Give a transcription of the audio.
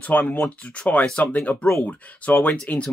Time and wanted to try something abroad. So I went into